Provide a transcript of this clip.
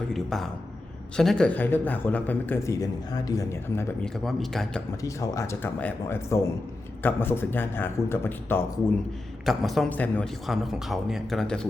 อยู่หรือเปล่า ฉันถ้าเกิดใครเลิกลาคนรักไปไม่เกิน 4 เดือนถึง 5 เดือนเนี่ยทำนายแบบนี้ครับว่ามีการกลับมาที่เขาอาจจะกลับมาแอบมองแอบส่ง กลับมาส่งสัญญาณหาคุณกลับมาติดต่อคุณ กลับมาซ่อมแซมในวันที่ความรักของเขาเนี่ยกำลังจะสูญ